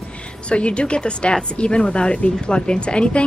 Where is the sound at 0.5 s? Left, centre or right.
Left.